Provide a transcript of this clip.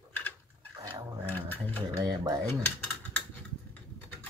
Tháo ra thấy rờ le bể nè.